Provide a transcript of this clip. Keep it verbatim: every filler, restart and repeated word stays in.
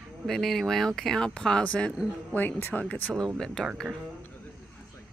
But anyway, okay, I'll pause it and wait until it gets a little bit darker.